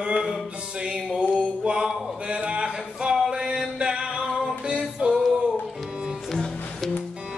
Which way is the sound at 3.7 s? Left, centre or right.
Right.